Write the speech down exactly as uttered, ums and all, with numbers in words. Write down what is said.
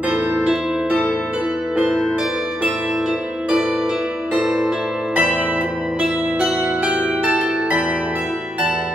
(no speech)